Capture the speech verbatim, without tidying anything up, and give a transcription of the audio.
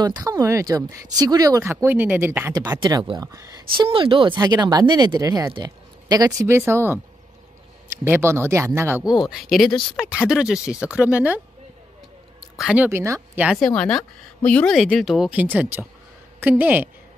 텀을 좀 지구력을 갖고 있는 애들이 나한테 맞더라고요. 식물도 자기랑 맞는 애들을 해야 돼. 내가 집에서 매번 어디 안 나가고 얘네들 수발 다 들어줄 수 있어. 그러면은 관엽이나 야생화나 뭐 이런 애들도 괜찮죠. 근데.